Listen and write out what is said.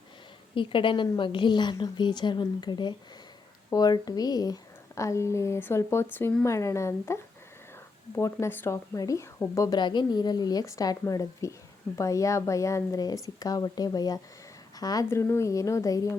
ಈ ಕಡೆ ನನ್ನ ಮಗಳಿಲ್ಲ ಅನ್ನೋ ಬೇಜಾರು ಒಂದು ಕಡೆ. ಹೊರಟ್ವಿ. ಅಲ್ಲಿ ಸ್ವಲ್ಪ ಹೊತ್ತು ಸ್ವಿಮ್ ಮಾಡೋಣ ಅಂತ ಬೋಟ್ನ ಸ್ಟಾಪ್ ಮಾಡಿ ಒಬ್ಬೊಬ್ಬರಾಗೆ ನೀರಲ್ಲಿ ಇಳಿಯೋಕ್ಕೆ ಸ್ಟಾರ್ಟ್ ಮಾಡಿದ್ವಿ. ಭಯ ಭಯ ಅಂದರೆ ಸಿಕ್ಕಾಪಟ್ಟೆ ಭಯ. ಆದ್ರೂ ಏನೋ ಧೈರ್ಯ.